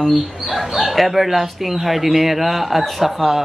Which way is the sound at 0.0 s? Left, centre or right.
Centre.